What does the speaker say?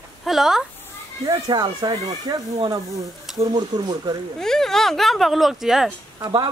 Hello के छाल side में के मोन कुरमुर कुरमुर करैया? गाम पर लोग छियै। आ।